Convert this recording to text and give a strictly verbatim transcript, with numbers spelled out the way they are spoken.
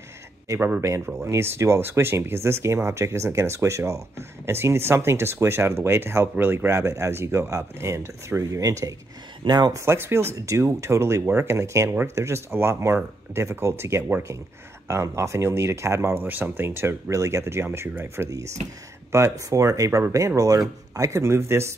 A rubber band roller needs to do all the squishing because this game object isn't gonna squish at all. And so you need something to squish out of the way to help really grab it as you go up and through your intake. Now, flex wheels do totally work, and they can work. They're just a lot more difficult to get working. Um, often you'll need a C A D model or something to really get the geometry right for these. But for a rubber band roller, I could move this